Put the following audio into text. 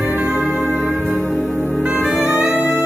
(no speech)